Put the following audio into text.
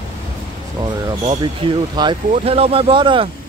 Sorry, barbecue Thai food. Hello, my brother.